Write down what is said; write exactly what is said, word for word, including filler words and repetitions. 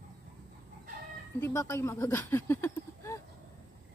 Hindi ba kayo magagalit?